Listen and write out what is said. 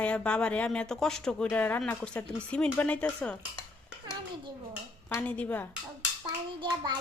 বাবারে, আমি এত কষ্ট করে রান্না করছি আর তুমি সিমেন্ট বানাইতেছ। পানি দিব। পানি দিবা? পানি দিয়ে।